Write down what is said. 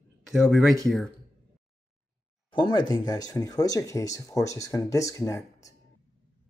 They'll be right here. One more thing guys, when you close your case, of course it's going to disconnect.